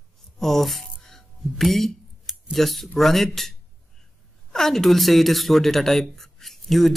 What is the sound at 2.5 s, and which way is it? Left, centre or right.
A woman's voice, centre.